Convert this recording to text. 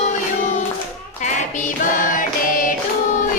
You. Happy birthday to.